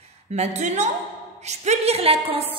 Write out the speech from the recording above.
Maintenant, je peux lire la conscience.